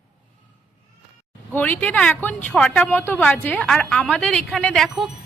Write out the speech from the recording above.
ঘড়িতে না এখন 6টা মতো বাজে, আর আমাদের এখানে দেখো।